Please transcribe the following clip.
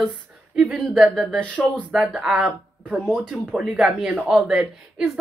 Even the shows that are promoting polygamy and all that is.